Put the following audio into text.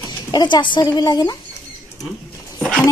ଏଇଟା ଚାଷରେ ବି ଲାଗେ ନା? ମାନେ।